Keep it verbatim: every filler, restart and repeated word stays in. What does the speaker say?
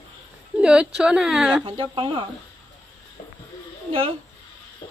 Nhớ chỗ nè. Hắn cho băng hả? Nhớ.